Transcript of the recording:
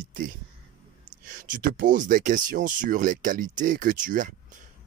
Tu te poses des questions sur les qualités que tu as.